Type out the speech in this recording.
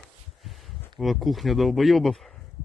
Была кухня долбоебов.